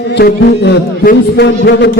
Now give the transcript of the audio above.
23.92।